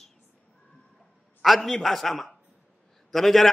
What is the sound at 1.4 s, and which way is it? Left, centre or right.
A man's voice, centre.